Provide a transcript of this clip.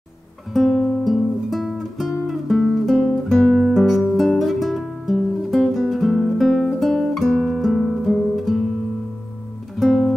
(no speech)